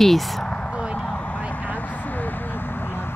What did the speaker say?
Peace. Oh, I know. I absolutely love